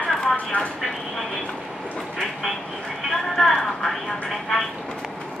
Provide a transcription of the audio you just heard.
の方にお進みになり、運転に後ろのドアをご利用ください。